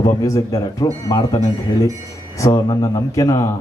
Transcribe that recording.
ಒಬ್ಬ music director ಮಾಡ್ತಾನೆ ಅಂತ ಹೇಳಿ. ಸೊ ನನ್ನ ನಂಬಿಕೆನ.